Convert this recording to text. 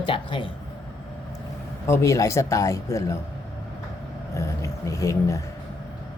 จัดให้ เพราะมีหลายสไตล์เพื่อนเรา นี่เฮงนะ